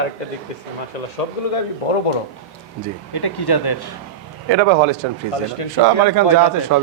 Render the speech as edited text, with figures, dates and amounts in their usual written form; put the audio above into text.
আরেকটা দেখতেছি, মাশাআল্লাহ, সবগুলো গাভী বড় বড়। জি। এটা কি জাতের? এটা ভাই হলস্টাইন ফ্রিজিয়ান। সব আমার এখানে যা আছে সব।